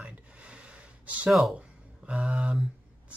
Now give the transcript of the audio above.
So,